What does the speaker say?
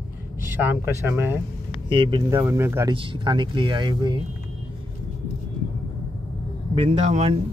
शाम का समय है, ये वृंदावन में गाड़ी सिखाने के लिए आए हुए हैं। वृंदावन।